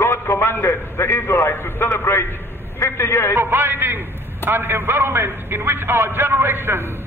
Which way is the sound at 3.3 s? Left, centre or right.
Right.